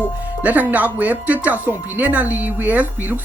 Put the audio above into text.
และทาง dark web จะจัดส่งผีเนตรนารี vs ผีลูก